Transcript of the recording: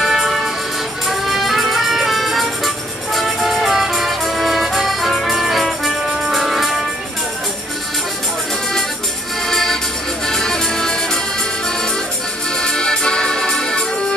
(no speech)